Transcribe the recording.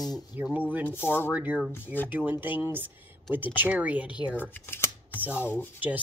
You're moving forward. You're doing things with the Chariot here. So just